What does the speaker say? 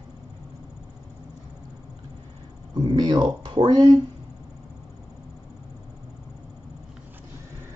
Emile Poirier.